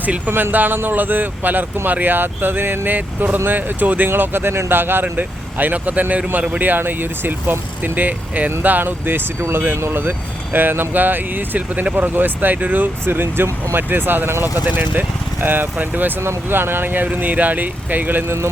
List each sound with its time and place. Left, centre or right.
0.3 s speech: right
0.5 s speech: right
4.1 s speech: right
9.4 s speech: right
9.8 s speech: right